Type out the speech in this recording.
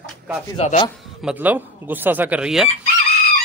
काफ़ी ज़्यादा मतलब गुस्सा सा कर रही है।